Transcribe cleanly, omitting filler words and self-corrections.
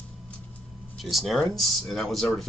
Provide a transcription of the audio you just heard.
Jason Aarons, and that was number to